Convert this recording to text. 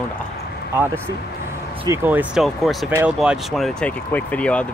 Odyssey. This vehicle is still, of course, available. I just wanted to take a quick video of the